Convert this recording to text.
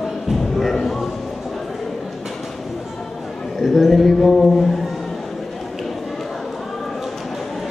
Εδώ είναι λίγο.